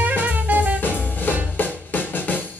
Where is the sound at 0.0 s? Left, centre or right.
Right.